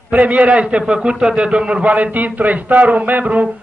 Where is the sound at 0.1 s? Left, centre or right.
Right.